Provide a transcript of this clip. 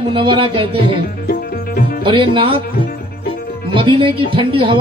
मुनव्वरा कहते हैं। और ये नात मदीने की ठंडी हवा।